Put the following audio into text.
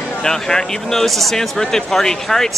Now, even though this is Sam's birthday party, Harriet